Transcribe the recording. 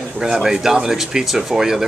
We're going to have a Dominic's Pizza for you.